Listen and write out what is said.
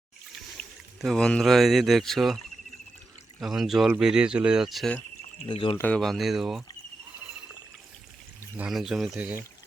তো বন্ধুরা, এই যে দেখছো এখন জল বেরিয়ে চলে যাচ্ছে, জলটাকে বাঁধিয়ে দেবো ধানের জমি থেকে।